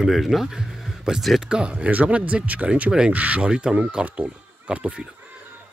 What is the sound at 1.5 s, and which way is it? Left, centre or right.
Speech, right.